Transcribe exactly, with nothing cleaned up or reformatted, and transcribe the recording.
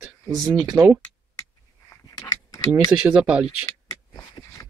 zniknął i nie chce się zapalić.